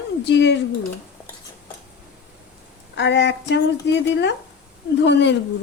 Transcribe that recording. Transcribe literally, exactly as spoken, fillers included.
জিরের গুঁড়ো আর এক চামচ দিয়ে দিলাম ধনের গুঁড়ো।